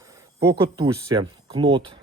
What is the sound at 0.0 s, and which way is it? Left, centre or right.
Speech, centre.